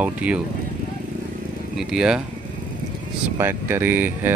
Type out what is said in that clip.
Audio. Ini dia spek dari